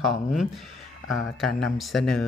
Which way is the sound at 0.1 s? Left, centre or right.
Centre.